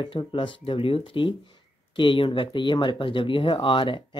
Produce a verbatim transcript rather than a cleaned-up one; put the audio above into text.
Vector plus W three k unit vector. ये हमारे पास W है, आर है।